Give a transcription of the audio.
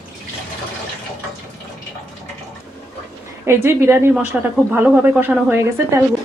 এই যে বিরিয়ানির মশলাটা খুব ভালোভাবে কষানো হয়ে গেছে, তেল।